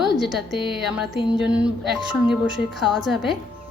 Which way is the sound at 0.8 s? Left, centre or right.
Centre.